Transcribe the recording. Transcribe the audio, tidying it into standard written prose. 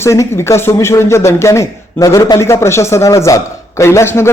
सैनिक विकास सोमेश्वर यांच्या दणक्याने नगरपालिका प्रशासनाला जाग. कैलाशनगर.